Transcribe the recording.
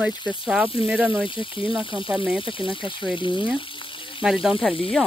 Noite, pessoal. Primeira noite aqui no acampamento, aqui na Cachoeirinha. O maridão tá ali, ó.